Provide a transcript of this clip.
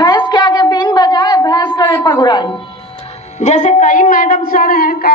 भैंस के आगे बीन बजाए, भैंस करे पगुराई। जैसे कई मैडम सर हैं।